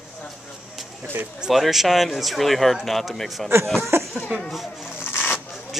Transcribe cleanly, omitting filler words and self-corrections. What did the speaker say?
Okay, Fluttershine, it's really hard not to make fun of that.